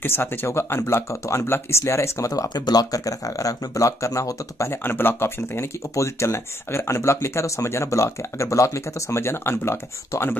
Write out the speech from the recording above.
के साथ नीचे होगा अनब्लॉक का। तो अनब्लॉक इसलिए आ रहा है, इसका मतलब आपने ब्लॉक करके रखा है। अगर आपने ब्लॉक करना होता तो पहले अनब्लॉक का ऑप्शन होता है, यानी कि अपोजिट चलना है। अगर अनब्लॉक लिखा है तो समझ जाना ब्लॉक है, अगर ब्लॉक लिखा है तो समझ जाना अनब्लॉक है। तो अनब्लॉक।